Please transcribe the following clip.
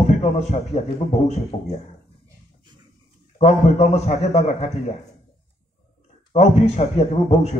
Kauphi kau no saphi ya khe bo bouh se pok ya. Kauboi kau no sa khe bagra khathoi ya. Kauphi saphi ya khe bo bouh se.